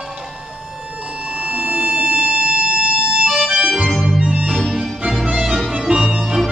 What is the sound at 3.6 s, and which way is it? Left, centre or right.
Organ, right.